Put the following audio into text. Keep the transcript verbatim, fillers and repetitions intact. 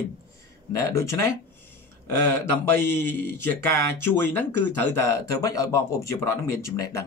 ណា។ ដូច្នេះដើម្បីជាការជួយហ្នឹង គឺត្រូវតែធ្វើម៉េចឲ្យបងប្អូនប្រជាពលរដ្ឋហ្នឹងមានចំណេះដឹង។